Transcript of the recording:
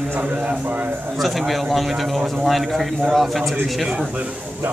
I still think we have a long way to go as a line to create more offense every shift. We're